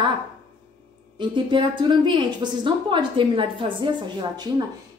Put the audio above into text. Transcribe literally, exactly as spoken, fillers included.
Em temperatura ambiente. Vocês não podem terminar de fazer essa gelatina.